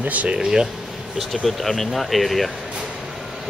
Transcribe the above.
This area is to go down in that area.